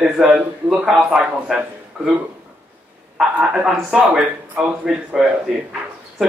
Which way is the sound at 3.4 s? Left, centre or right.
Centre.